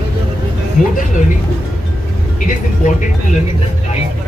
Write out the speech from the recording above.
More than learning code, it is important to learn the right.